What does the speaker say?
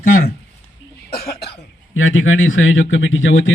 या ठिकाणी संयोजक कमिटीच्या वतीने.